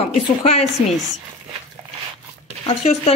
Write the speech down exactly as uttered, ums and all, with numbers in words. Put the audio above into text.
И сухая смесь. А все остальное.